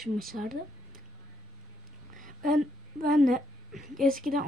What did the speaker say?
Taşınmışlardı. Ben de eskiden.